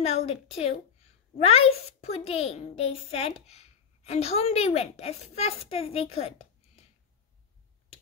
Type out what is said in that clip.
Smelled it too. "Rice pudding," they said, and home they went as fast as they could.